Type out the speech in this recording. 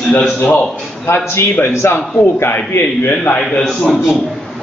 的时候，它基本上不改变原来的速度。